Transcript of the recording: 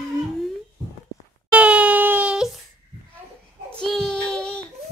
Cheese. Cheese.